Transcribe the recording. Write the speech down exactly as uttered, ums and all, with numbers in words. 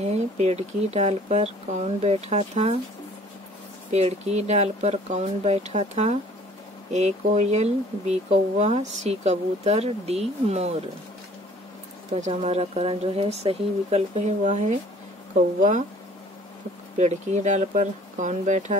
है, पेड़ की डाल पर कौन बैठा था? पेड़ की डाल पर कौन बैठा था? ए कोयल, बी कौवा, सी कबूतर, डी मोर। तो जो हमारा करण जो है सही विकल्प है वह है कौवा। तो पेड़ की डाल पर कौन बैठा?